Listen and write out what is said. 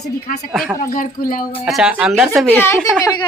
से दिखा सकते हैं, पूरा घर खुला हुआ है। अच्छा, अंदर से भी।